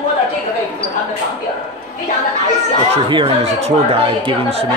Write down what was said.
What you're hearing is a tour guide giving some.